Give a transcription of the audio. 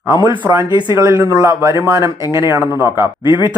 അമുൽ ഫ്രാഞ്ചൈസികളിൽ നിന്നുള്ള വരുമാനം എങ്ങനെയാണെന്ന് നോക്കാം. വിവിധ